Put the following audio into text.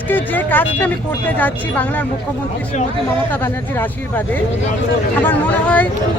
যে কাজটা আমি করতে যাচ্ছি বাংলার মুখ্যমন্ত্রী শ্রীমতী মমতা ব্যানার্জির আশীর্বাদে, আমার মনে হয়।